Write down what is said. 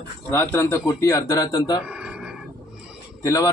రాత్రంతా కొట్టి అర్ధరాత్రంతా తెల్లవారు.